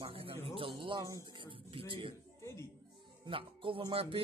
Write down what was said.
Maak het nou niet te lang. Pietje. Ken je die? Nou, kom er maar.